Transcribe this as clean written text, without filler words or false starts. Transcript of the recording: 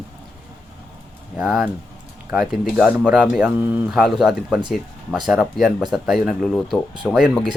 Yan. Kahit hindi gaano marami ang halo sa ating pansit, masarap yan basta tayo nagluluto. So ngayon, mag